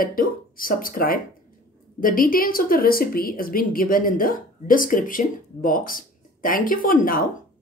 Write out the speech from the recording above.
To subscribe. The details of the recipe has been given in the description box. Thank you for now.